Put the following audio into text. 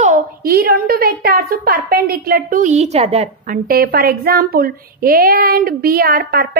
So ఈ రెండు vectors perpendicular to each other. అంటే for example A and B are.